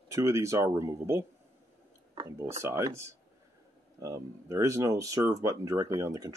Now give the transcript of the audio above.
Two of these are removable on both sides. There is no serve button directly on the